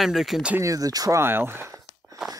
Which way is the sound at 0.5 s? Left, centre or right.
Right.